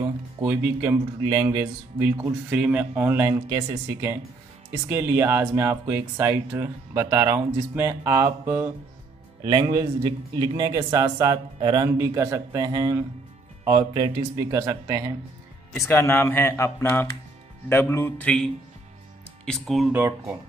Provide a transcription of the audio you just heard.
कोई भी computer language बिल्कुल फ्री में ऑनलाइन कैसे सीखें, इसके लिए आज मैं आपको एक साइट बता रहा हूं जिसमें आप लैंग्वेज लिखने के साथ साथ रन भी कर सकते हैं और प्रैक्टिस भी कर सकते हैं। इसका नाम है अपना w3school.com।